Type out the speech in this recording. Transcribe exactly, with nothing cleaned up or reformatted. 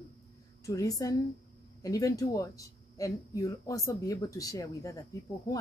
To listen and even to watch, and you'll also be able to share with other people who